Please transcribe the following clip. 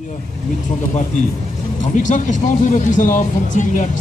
Mit von der Partie. Und wie gesagt, gesponsert wird dieser Lauf vom Ziegelwerk.